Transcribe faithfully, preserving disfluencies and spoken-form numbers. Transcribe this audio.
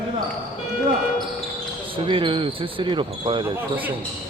수비를 투 쓰리로 바꿔야 될 필요성이 있네요.